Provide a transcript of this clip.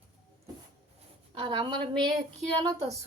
আর আমার মেয়ে কি জানো তো?